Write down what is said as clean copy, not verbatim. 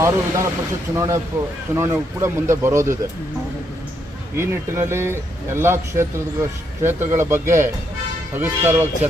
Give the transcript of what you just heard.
6 ವಿಧಾನ ಪರಿಷತ್ ಚುನಾವಣೆ ಕೂಡ ಮುಂದೆ ಬರೋದಿದೆ. ಈ ನಿಟ್ಟಿನಲ್ಲಿ ಎಲ್ಲ ಕ್ಷೇತ್ರಗಳ ಬಗ್ಗೆ ಸವಿಸ್ತಾರವಾಗಿ.